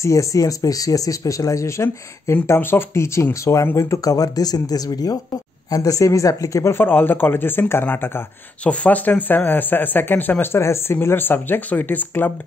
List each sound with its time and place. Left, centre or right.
0.0 s speech: left
6.8 s speech: left